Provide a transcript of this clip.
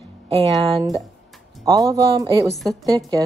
And all of them, it was the thickest.